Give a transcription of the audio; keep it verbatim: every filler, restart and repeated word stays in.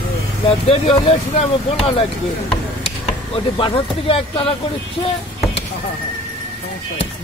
না, দেরি হলে সেটা আমার বলা লাগবে। ওটি বাসার থেকে একতলা করছে। সমস্যা।